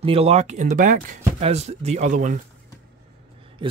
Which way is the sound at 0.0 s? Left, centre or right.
Right.